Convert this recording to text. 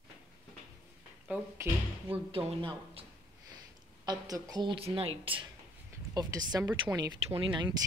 Okay, we're going out at the cold night of December 20th, 2019.